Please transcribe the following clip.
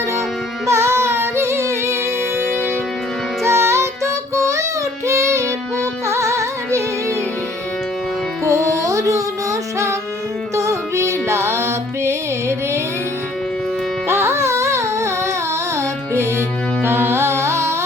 বাড়ি, চাতক উঠে পুকারে, করুণ শান্ত বিলাপে রে কাপে।